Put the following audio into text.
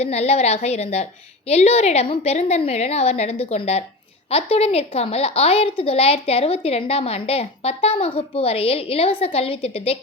நல்லவராக இருந்தார். எல்லோரிடமும் பெருந்தன்மையுடன் அவர் நடந்து கொண்டார். அத்துடன் நிற்காமல் 1962ஆம் ஆண்டு 10ஆம் வகுப்பு வரையில் இலவச கல்வி திட்டத்தை.